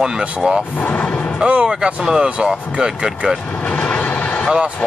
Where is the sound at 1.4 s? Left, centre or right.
Right.